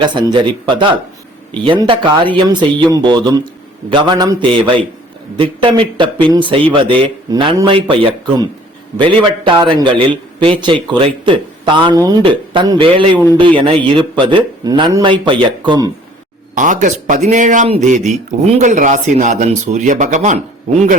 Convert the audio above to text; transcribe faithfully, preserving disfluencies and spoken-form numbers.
சஞ்சரிப்பதால் எந்த காரியம் செய்யும் போதும் கவனம் தேவை. திட்டமிட்ட பின் செய்வதே நன்மை பயக்கும். வெளிவட்டாரங்களில் பேச்சை குறைத்து தான் உண்டு தன் வேலை உண்டு என இருப்பது நன்மை பயக்கும். ஆகஸ்ட் பதினேழாம் தேதி உங்கள் ராசிநாதன் சூரிய பகவான் உங்கள்.